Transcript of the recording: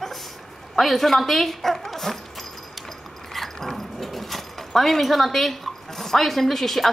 Why you so naughty? Why you so naughty? Why you simply shishi?